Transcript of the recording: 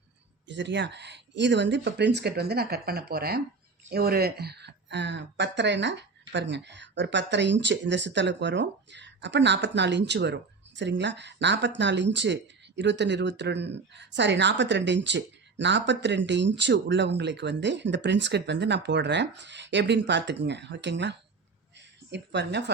சரியா? இது வந்து இப்போ பிரின்ஸ் கட் வந்து நான் கட் பண்ண போகிறேன். ஒரு 10.5னா பாருங்கள், ஒரு 10.5 இன்ச்சு இந்த சுத்தளவுக்கு வரும். அப்போ 44 இன்ச்சு வரும். சரிங்களா? 44 inch, 21, 22, sorry, 42 inch. 42 inch உள்ளவங்களுக்கு வந்து இந்த பிரின்ஸ் கட் வந்து நான் போடுறேன். எப்படின்னு பார்த்துக்குங்க. ஓகேங்களா? இப்போ பாருங்கள்.